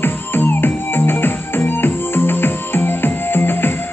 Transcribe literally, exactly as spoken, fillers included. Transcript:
(no speech)